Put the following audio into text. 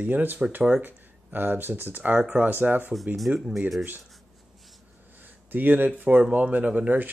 The units for torque, since it's R cross F, would be Newton meters. The unit for moment of inertia